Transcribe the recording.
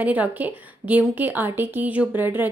मैंने रखे गेहूं के आटे की जो ब्रेड रहती।